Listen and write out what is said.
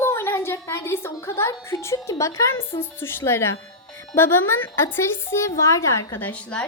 Oynanacak neredeyse, o kadar küçük ki bakar mısınız tuşlara? Babamın Atari'si vardı arkadaşlar.